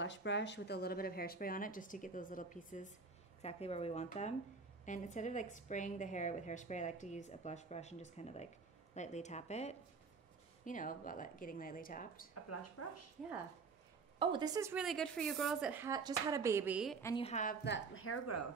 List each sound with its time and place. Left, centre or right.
0.0 s a woman's voice: left
12.4 s speech: left
14.2 s a woman's voice: centre
17.0 s a woman's voice: centre
17.9 s speech: left